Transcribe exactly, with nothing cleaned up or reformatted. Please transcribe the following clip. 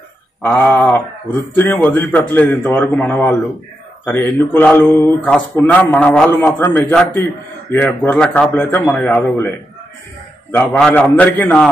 ఆ వృత్తిని వదిలిపెట్టలేదు ఇంతవరకు మన వాళ్ళు. సరే, ఎన్ని కులాలు కాసుకున్నా మన వాళ్ళు మాత్రం మెజార్టీ గొర్రెల కాపులైతే మన యాదవులే. వాళ్ళందరికీ నా.